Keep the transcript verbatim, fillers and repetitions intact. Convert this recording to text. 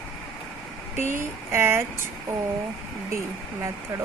T H O D, method.